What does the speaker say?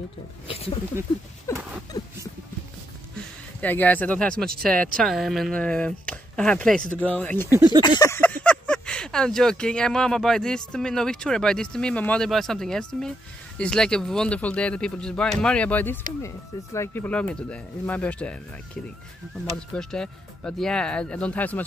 YouTube. Yeah, guys, I don't have so much time and I have places to go. I'm joking. And Mama buy this to me. No, Victoria buy this to me. My mother buy something else to me. It's like a wonderful day that people just buy. And Maria buy this for me. So it's like people love me today. It's my birthday. I'm like kidding. My mother's birthday. But yeah, I don't have so much.